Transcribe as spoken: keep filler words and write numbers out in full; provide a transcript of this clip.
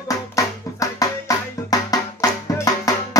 গো কোন গোসাইতে আইলো তারা।